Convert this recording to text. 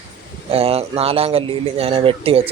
നാലാം കല്ലിയിൽ ഞാൻ വെട്ടി വെച്ച.